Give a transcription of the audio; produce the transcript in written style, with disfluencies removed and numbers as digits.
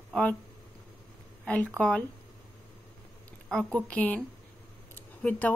or alcohol or cocaine. Without.